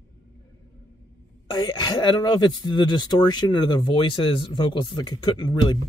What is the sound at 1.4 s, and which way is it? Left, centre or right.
Speech, centre.